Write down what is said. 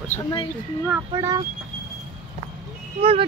ଆମେ ନୂଆପଡ଼ା।